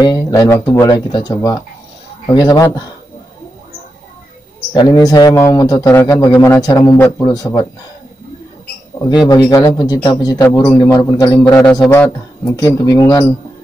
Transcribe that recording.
Lain waktu boleh kita coba. Oke sahabat, kali ini saya mau mentutorialkan bagaimana cara membuat pulut sobat. Oke, bagi kalian pencinta-pencinta burung dimanapun kalian berada sobat, mungkin kebingungan.